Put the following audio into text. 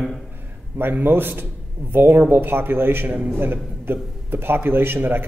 My most vulnerable population and the population that I